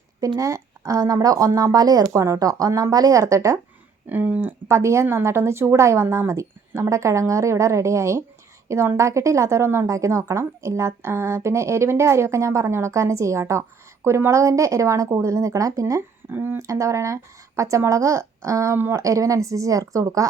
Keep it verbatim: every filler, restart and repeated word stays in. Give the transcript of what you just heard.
പിന്നെ നമ്മുടെ ഒന്നാം പാൽ ചേർക്കുവാണ് കേട്ടോ. ഒന്നാം പാൽ ചേർത്തിട്ട് പതിയെ നന്നായിട്ടൊന്ന് ചൂടായി വന്നാൽ മതി. നമ്മുടെ കിഴങ്ങ് കറി ഇവിടെ റെഡിയായി. ഇത് ഉണ്ടാക്കിയിട്ടില്ലാത്തവരൊന്ന് ഉണ്ടാക്കി നോക്കണം. ഇല്ലാ പിന്നെ എരിവിന്റെ കാര്യമൊക്കെ ഞാൻ പറഞ്ഞ കണക്ക് തന്നെ ചെയ്യുക കേട്ടോ. കുരുമുളകിന്റെ എരിവാണ് കൂടുതൽ നിൽക്കണത്. പിന്നെ എന്താ പറയണേ, പച്ചമുളക് എരിവിനനുസരിച്ച് ചേർത്ത് കൊടുക്കുക.